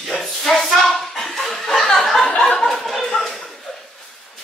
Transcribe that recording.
Jetzt Fässer?